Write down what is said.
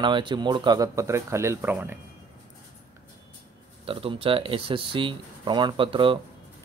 आणावयाची मूळ कागदपत्रे खालीलप्रमाणे. तर तुमच्या SSC प्रमाणपत्र.